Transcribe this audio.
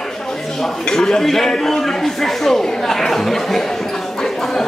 Plus il y a de monde, le plus fait chaud.